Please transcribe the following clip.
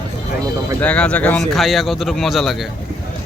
দেখা যাক এখন খাইয়া কতটুকু মজা লাগে।